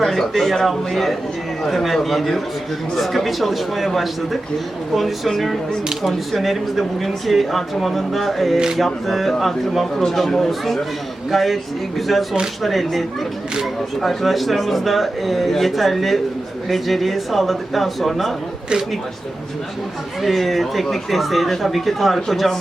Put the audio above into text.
Lig'de yer almayı temenni ediyoruz. Sıkı bir çalışmaya başladık. Kondisyonerimiz de bugünkü antrenmanında yaptığı antrenman programı olsun. Gayet güzel sonuçlar elde ettik. Arkadaşlarımız da yeterli beceriyi sağladıktan sonra teknik desteği de tabii ki Tarık Hocam.